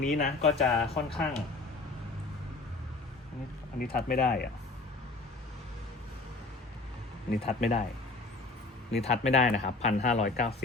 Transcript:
นี้นะก็จะค่อนข้าง อันนี้ touch ไม่ได้อะ อันนี้ touch ไม่ได้ อันนี้ touch ไม่ได้นะครับ1,590